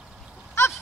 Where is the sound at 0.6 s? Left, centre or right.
Left.